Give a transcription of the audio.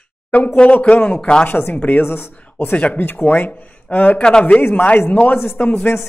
Estão colocando no caixa as empresas, ou seja, Bitcoin. Cada vez mais nós estamos vencendo.